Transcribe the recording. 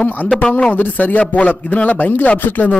அந்த படங்களும் வந்துட்டு சரியா போல. இதனால பயங்கர அப்செட்ல இருந்த.